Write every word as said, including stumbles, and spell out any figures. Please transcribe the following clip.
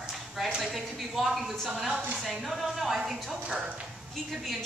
Right? Like they could be walking with someone else and saying, no, no, no, I think Topher, he could be in